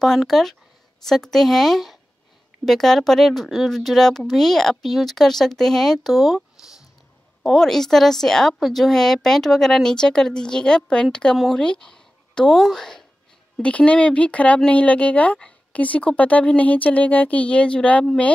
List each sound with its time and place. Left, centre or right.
0.0 s a woman's voice: centre
13.6 s a woman's voice: centre